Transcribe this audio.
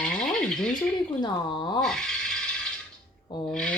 이런 소리구나.